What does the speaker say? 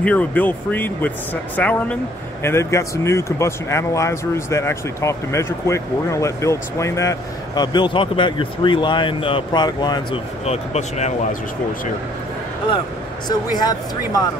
Here with Bill Freed with Sauermann, and they've got some new combustion analyzers that actually talk to MeasureQuick. We're going to let Bill explain that. Bill, talk about your three product lines of combustion analyzers for us here. Hello. So we have three models.